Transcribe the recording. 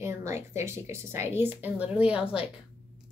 in like their secret societies, and literally I was like,